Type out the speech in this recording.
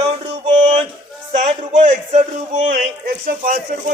रुपये, 60 रुपये, 61 रुपये, 165 रुपये.